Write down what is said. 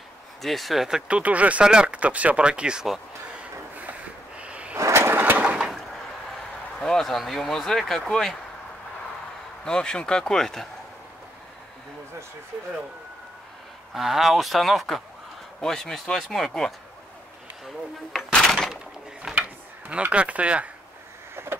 Здесь это тут уже солярка-то вся прокисла. Вот он, ЮМЗ какой. Ну, в общем, какой-то. ЮМЗ 6L. Ага, установка 88 год. Ну, как-то я.